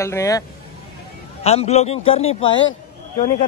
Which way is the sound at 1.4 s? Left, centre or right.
Left.